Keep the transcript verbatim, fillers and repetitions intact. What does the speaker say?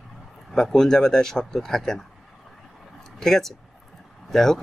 বা কোন জাবেদায় শর্ত থাকে না। ঠিক আছে, যাই হোক।